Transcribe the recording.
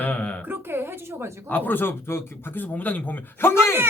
그렇게 해주셔가지고 앞으로 저 박규수 본부장님 보면 형님!